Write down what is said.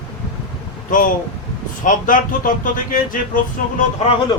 তো শব্দার্থ তত্ত্ব থেকে যে প্রশ্নগুলো ধরা হলো।